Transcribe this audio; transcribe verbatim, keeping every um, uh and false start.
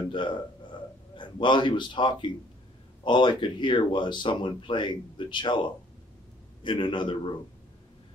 uh, uh, and while he was talking, all I could hear was someone playing the cello in another room.